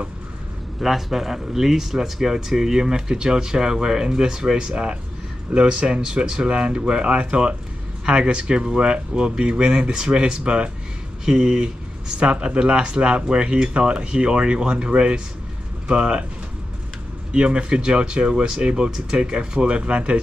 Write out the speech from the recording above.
Last but not least, let's go to Yomif Kejelcha, where in this race at Lausanne, Switzerland, where I thought Hagos Gebrhiwet will be winning this race, but he stopped at the last lap where he thought he already won the race, but Yomif Kejelcha was able to take a full advantage.